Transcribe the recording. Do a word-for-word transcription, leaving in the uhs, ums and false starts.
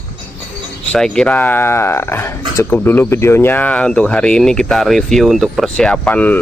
Saya kira cukup dulu videonya untuk hari ini. Kita review untuk persiapan.